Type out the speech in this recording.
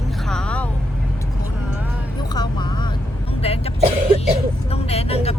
ข้าวทุกคนหิวข้าวมากน้องแดนกับจีน้องแดนนั่งกับ